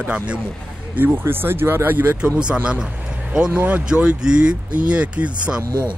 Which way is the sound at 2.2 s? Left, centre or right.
Centre.